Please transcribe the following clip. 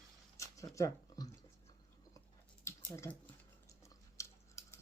แซ่บๆ แซ่บๆ